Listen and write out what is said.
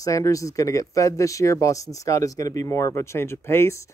Sanders is going to get fed this year. Boston Scott is going to be more of a change of pace.